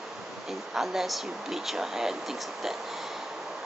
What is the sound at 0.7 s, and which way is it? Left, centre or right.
Speech, centre.